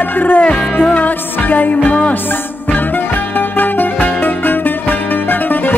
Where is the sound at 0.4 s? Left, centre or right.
Left.